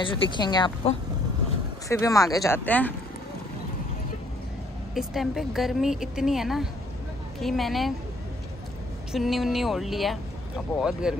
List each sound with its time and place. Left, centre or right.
0.0 s speech: centre
4.9 s a woman's voice: centre
9.1 s a woman's voice: centre